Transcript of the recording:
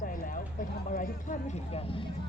ใจแล้วไปทำอะไรที่คาดไม่ถึงกัน